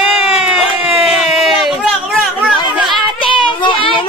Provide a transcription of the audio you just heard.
Si ate! Si ate!